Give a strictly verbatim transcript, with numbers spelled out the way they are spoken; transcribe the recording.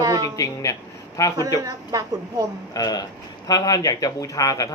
ถ้าพูดจริง ๆ เนี่ย ถ้าคุณจะ เขาเรียกนะบางขุนพรหม เออถ้าท่านอยากจะบูชากับ